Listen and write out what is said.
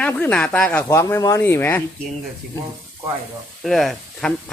ามคือหน้าตากับของแม่หมอนี่แหม ที่จริงก็สิบ่ก้อยดอก เออคัน